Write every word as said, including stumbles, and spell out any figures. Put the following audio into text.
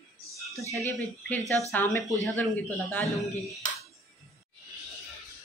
तो चलिए फिर जब शाम में पूजा करूँगी तो लगा लूँगी।